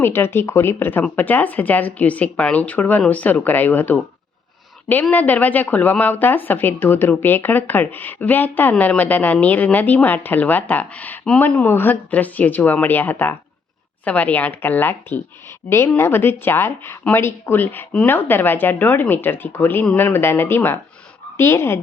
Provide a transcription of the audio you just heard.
મીટરથી ખોલી પ્રથમ 50,000 ક્યુસેક પાણી છોડવાનું શરૂ કરાયું હતું. ડેમના દરવાજા ખોલવામાં આવતા સફેદ ધોધ રૂપે ખડખડ વહેતા નર્મદાના નીર નદીમાં ઠલવાતા મનમોહક દ્રશ્યો જોવા મળ્યા હતા. સવારે 8 કલાકથી ડેમના વધુ ચાર મળી કુલ નવ દરવાજા 1.5 મીટરથી ખોલી નર્મદા નદીમાં 13.